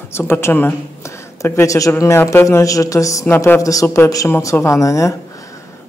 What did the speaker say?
Zobaczymy. Tak wiecie, żebym miała pewność, że to jest naprawdę super przymocowane, nie?